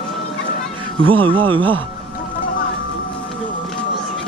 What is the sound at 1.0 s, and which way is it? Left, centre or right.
Speech, right.